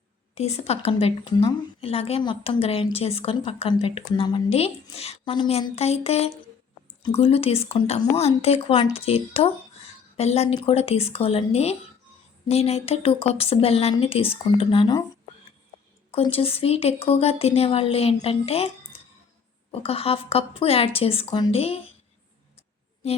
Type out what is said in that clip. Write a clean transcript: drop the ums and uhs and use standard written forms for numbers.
తీసి పక్కన పెట్టుకుందాం. ఇలాగే మొత్తం గ్రైండ్ చేసుకొని పక్కన పెట్టుకుందామండి. మనం ఎంతైతే గుళ్ళు తీసుకుంటామో అంతే క్వాంటిటీతో బెల్లాన్ని కూడా తీసుకోవాలండి. నేనైతే 2 కప్స్ బెల్లాన్ని తీసుకుంటున్నాను. కొంచెం స్వీట్ ఎక్కువగా తినేవాళ్ళు ఏంటంటే ఒక half cup add చేసుకోండి.